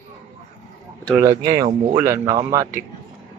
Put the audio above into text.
Tulad ngayon, umuulan, mga kamatik.